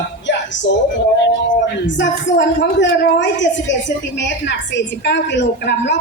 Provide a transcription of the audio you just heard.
ยโสธร สัดส่วนของเธอ 171เซนติเมตรหนัก 49 กิโลกรัมรอบ